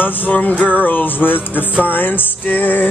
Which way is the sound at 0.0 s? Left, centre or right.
Left.